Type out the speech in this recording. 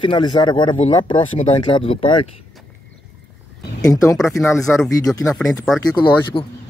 Finalizar agora, vou lá próximo da entrada do parque. Então, para finalizar o vídeo aqui na frente do Parque Ecológico,